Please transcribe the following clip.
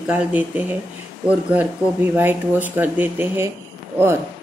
निकाल देते हैं और घर को भी वाइट वॉश कर देते हैं। और।